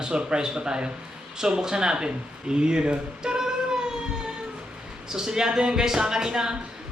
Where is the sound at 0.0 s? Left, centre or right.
Right.